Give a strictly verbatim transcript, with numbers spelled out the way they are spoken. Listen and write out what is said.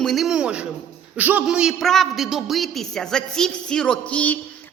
Ми не можемо жодної правди добитися за ці всі роки.